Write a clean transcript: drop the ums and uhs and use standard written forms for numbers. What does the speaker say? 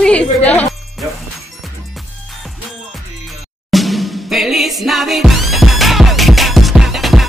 Please don't. Yep. Feliz Navidad.